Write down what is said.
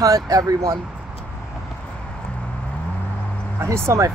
Hunt, everyone. I just saw my